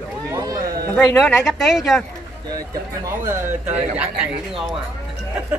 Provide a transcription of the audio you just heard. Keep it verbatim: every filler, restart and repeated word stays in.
Đừng đi nữa, nãy gấp té chưa? Chụp cái món giả cày nó ngon à.